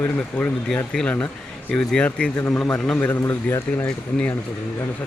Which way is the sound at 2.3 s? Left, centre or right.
Left.